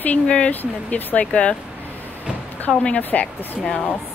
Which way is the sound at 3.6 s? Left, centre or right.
Centre.